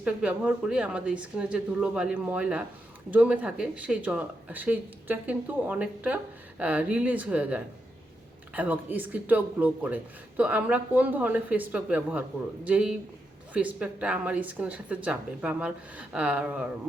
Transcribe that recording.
Pack ব্যবহার করি, আমাদের স্কিনে যে ধুলোবালি ময়লা জমে থাকে সেইটা কিন্তু অনেকটা রিলিজ হয়ে যায় এবং স্কিনটাও গ্লো করে। তো আমরা কোন ধরনের ফেস প্যাক ব্যবহার করব, যেই ফেস প্যাকটা আমার স্কিনের সাথে যাবে বা আমার।